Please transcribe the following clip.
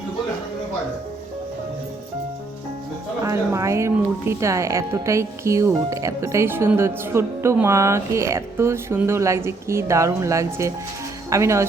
আর মায়ের মূর্তিটা এতটাই কিউট, এতটাই সুন্দর, ছোট্ট মাকে এত সুন্দর লাগছে, কি দারুণ লাগছে। আমি না।